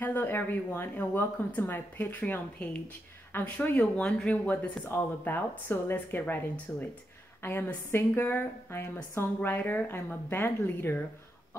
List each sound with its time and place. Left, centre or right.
0.0 s speech: left
4.8 s speech: left